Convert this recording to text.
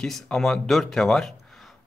Ama 4T var.